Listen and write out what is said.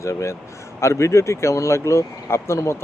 যাবেন। আর ভিডিওটি কেমন লাগলো আপনার মতামত।